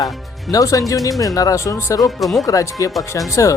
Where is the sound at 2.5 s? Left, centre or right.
Left.